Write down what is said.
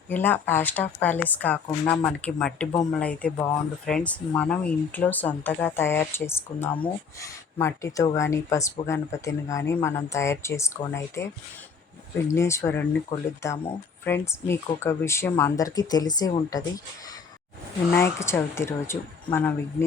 ఇలా past of palace కాకుండా మనకి మట్టి బొమ్మలు అయితే బాగుండు ఫ్రెండ్స్. మనం ఇంట్లో సొంతగా తయారు చేసుకుందాము. మట్టితో కానీ పసుపు గణపతిని కానీ మనం తయారు చేసుకొని అయితే విఘ్నేశ్వరుణ్ణి కొలుద్దాము. ఫ్రెండ్స్, మీకు ఒక విషయం అందరికీ తెలిసే ఉంటుంది. వినాయక చవితి రోజు మన విఘ్నేశ్వర.